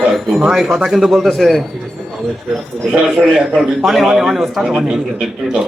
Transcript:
ভাই, কথা কিন্তু বলতেছে। প্রশাসনে এখন অনেক, অনেক, অনেক, ওস্তাদ, অনেক।